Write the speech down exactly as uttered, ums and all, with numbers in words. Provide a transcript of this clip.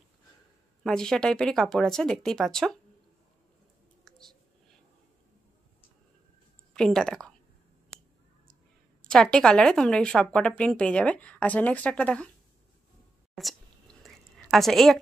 মাজিসা টাইপেরই কাপড় আছে, দেখতেই পাচ্ছ। প্রিন্টটা দেখো, চারটে কালারে তোমরা এই সব কটা প্রিন্ট পেয়ে যাবে। আচ্ছা, নেক্সট একটা দেখা। আচ্ছা আচ্ছা এই।